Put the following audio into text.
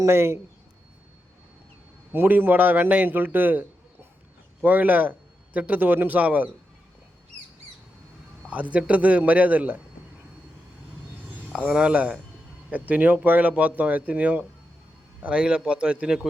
வெண்ணெய் மூடியும் போடா வெண்ணெயின்னு சொல்லிட்டு புயலை திட்டுறது ஒரு நிமிஷம் ஆகாது. அது திட்டுறது மரியாதை இல்லை. அதனால் எத்தனையோ புயலை பார்த்தோம், எத்தனையோ ரயிலை பார்த்தோம், எத்தனையோ.